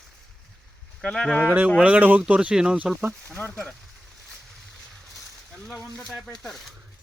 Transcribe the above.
Colour. ಒಳಗಡೆ ಹೋಗಿ ತೋರಿಸಿ ಇನ್ನೊಂದು ಸ್ವಲ್ಪ. ನೋಡಿ ಸರ್, ಎಲ್ಲ ಒಂದು ಟೈಪ್ ಐತೆ ಸರ್.